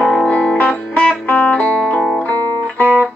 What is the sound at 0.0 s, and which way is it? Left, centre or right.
Music, left.